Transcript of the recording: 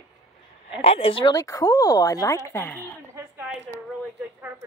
That is really cool. I like that. Even his guys are really good carpenters.